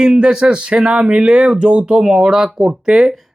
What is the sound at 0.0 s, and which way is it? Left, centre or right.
Speech, centre.